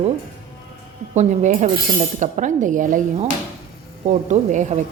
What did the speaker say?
கொஞ்சம் வேக வச்சுட்டதுக்கப்புறம் இந்த இலையும் போட்டு வேக.